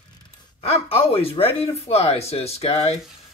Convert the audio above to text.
I'm always ready to fly, says Sky.